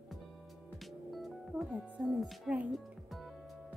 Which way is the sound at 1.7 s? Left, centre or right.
Right.